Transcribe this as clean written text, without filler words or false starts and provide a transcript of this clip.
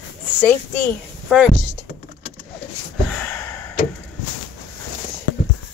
Safety first.